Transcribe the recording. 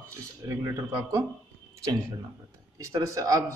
इस रेगुलेटर को आपको चेंज करना पड़ता है। इस तरह से आप।